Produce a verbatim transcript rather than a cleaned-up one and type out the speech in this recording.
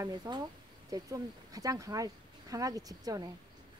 에서 이제 좀 가장 강할, 강하기 직전에.